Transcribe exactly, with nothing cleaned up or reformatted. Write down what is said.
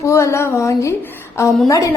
பூவெல்லாம் வாங்கி முன்னாடி.